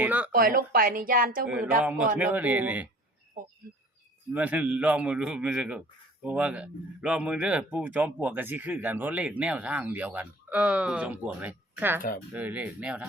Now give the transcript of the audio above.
เนาะ ปล่อยลงไปนี่ย่านเจ้ามือดับก่อน ลองมึงเด้อนี่ มันลองมึงดูมันก็เพราะว่าลองมึงเด้อปู่จอมปลวกก็สิคือกันเพราะเลขแนวทางเดียวกัน เออ ปู่จอมปลวกเลย ค่ะ ครับ เออเลขแนวทาง